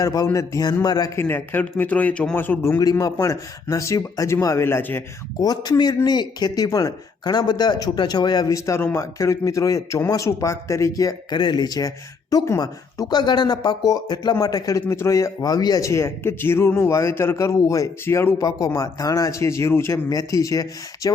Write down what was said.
ભાવને ધ્યાનમાં રાખીને ખેડૂત મિત્રોએ ચોમાસું ડુંગળીમાં પણ નસીબ અજમાવેલા છે. કોથમીરની ખેતી પણ ઘણા બધા છૂટાછવાયા વિસ્તારોમાં ખેડૂત મિત્રોએ ચોમાસું પાક તરીકે કરેલી છે. ટૂંકમાં ટૂંકા ગાળાના પાકો એટલા માટે ખેડૂત મિત્રોએ વાવ્યા છે કે જીરુંનું વાવેતર કરવું હોય શિયાળુ પાકોમાં ધાણા છે, જીરું છે, મેથી છે જેવા.